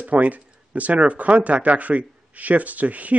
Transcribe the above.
Point, the center of contact actually shifts to here.